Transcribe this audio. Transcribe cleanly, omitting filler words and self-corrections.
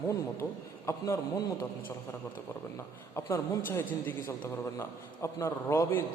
মন মতো আপনি চলাফেরা করতে পারবেন না, আপনার মন চাহে জিন্দিগি চলতে পারবেন না, আপনার রবের।